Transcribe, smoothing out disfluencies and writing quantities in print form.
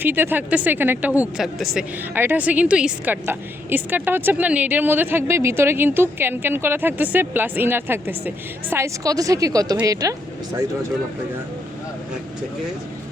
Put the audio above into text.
ফিতে থাকতেছে, এখানে একটা হুক থাকতেছে। আর এটা হচ্ছে কিন্তু স্কার্টটা। স্কার্টটা হচ্ছে আপনার নেটের মধ্যে থাকবে, ভিতরে কিন্তু can can করা থাকতেছে, প্লাস ইনার থাকতেছে। সাইজ কত থেকে কত ভাই এটা? সাইজ আসবে আপনাকে 1 থেকে।